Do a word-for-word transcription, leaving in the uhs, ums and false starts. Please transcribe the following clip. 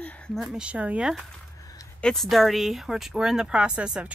Let me show you. It's dirty. We're, we're in the process of